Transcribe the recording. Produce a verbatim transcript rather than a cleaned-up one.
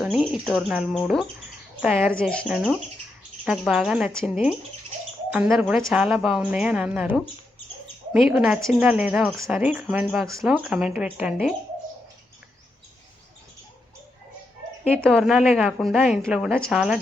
ఈ తోరణాలు మూడు తయారు చేసినాను. నాకు బాగా నచ్చింది. అందరు కూడా చాలా బాగున్నాయి అని అన్నారు. మీకు నచ్చిందా లేదా ఒకసారి కమెంట్ బాక్స్లో కమెంట్ పెట్టండి. ఈ తోరణాలే కాకుండా ఇంట్లో కూడా చాలా.